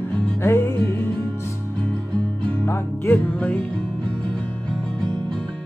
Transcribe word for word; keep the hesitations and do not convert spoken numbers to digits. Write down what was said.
AIDS, not getting laid.